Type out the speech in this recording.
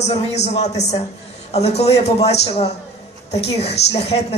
Зорганізуватися. Але коли я побачила таких шляхетних